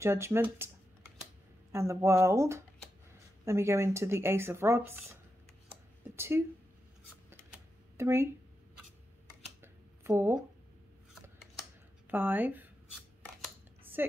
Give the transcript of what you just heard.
Judgment, and the World. Then we go into the Ace of Rods, the 2, 3, 4, 5, 6.